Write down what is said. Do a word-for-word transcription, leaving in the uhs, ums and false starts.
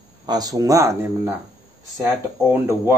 Asonga nemna sat on the wall.